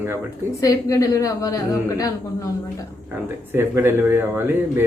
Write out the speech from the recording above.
కాబట్టి సేఫ్గా డెలివరీ అవ్వాలి, అది ఒక్కటే అనుకుంటున్నాం అనమాట. అంతే, సేఫ్గా డెలివరీ అవ్వాలి.